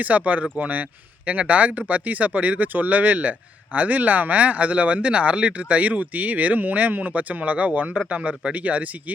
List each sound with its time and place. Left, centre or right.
0.0 s speech: right